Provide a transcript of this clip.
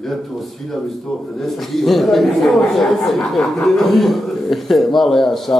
Eto, 1150, 1150. Malo ja šalim.